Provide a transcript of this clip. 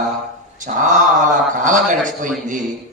చాలా కాలం గడిచిపోయింది.